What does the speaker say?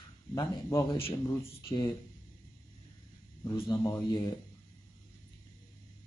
من واقعش امروز که روزنامه‌های.